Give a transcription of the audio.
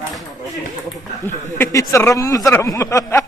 Serem, serem.